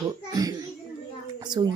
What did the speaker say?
So.